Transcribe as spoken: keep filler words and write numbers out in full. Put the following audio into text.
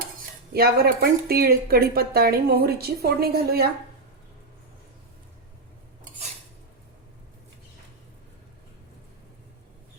यावर आपण तीळ, कढीपत्ता आणि मोहरीची फोडणी घालूया.